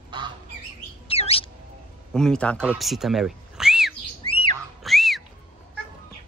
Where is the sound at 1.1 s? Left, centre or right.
Centre.